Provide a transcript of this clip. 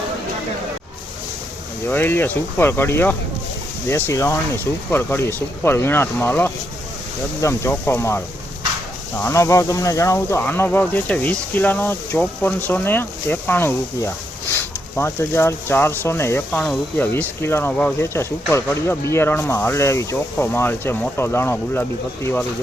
જોઈ લ્યો, સુપર કડીઓ, દેશી લહણની સુપર કડી, સુપર વીણાટ માલ હો. એકદમ ચોખ્ખો માલ. આનો ભાવ તમને જણાવું તો આનો ભાવ જે છે 20 કિલોનો 5491 રૂપિયા, 5491 રૂપિયા 20 કિલોનો ભાવ છે. સુપર કડીઓ, બિયારણમાં હાલે એવી ચોખ્ખો માલ છે, મોટો દાણો, ગુલાબી પત્તીવાળું.